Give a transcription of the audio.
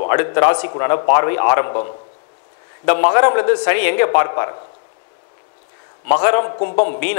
அடுத்த ராசிக்குண்டான பார்வை ஆரம்பம். இந்த மகரம்லேருந்து சனி எங்கே பார்ப்பார்? மகரம், கும்பம், மீனம்.